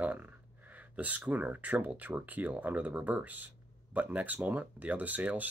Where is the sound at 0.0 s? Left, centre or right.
Right.